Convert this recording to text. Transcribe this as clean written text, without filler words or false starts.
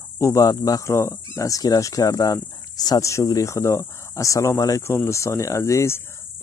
Ӯ бадбахтро дастгираш карданд. Сад шукри Худо. Ассалому алайкум, дӯстони азиз.